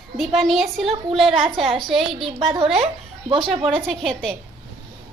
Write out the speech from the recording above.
দীপা নিয়ে এসেছিল কুলের আচার, সেই ডিব্বা ধরে বসে পড়েছে খেতে।